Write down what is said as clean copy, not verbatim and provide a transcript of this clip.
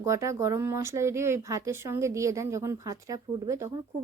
গোটা গরম মশলা যদি ওই ভাতের সঙ্গে দিয়ে দেন, যখন ভাতটা ফুটবে তখন খুব।